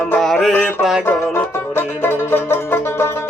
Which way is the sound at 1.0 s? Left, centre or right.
Left.